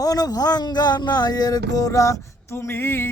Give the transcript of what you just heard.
ভাঙ্গা নায়ের গোড়া তুমি।